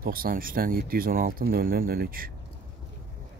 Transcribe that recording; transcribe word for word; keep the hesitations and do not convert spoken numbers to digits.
To'qson uchdan yetti yuz o'n olti nol nol nol uch.